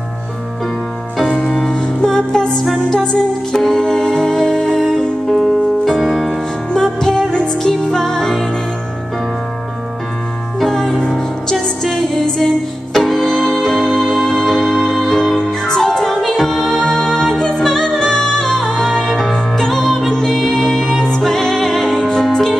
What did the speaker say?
My best friend doesn't care. My parents keep fighting. Life just isn't fair. So tell me, why is my life going this way? It's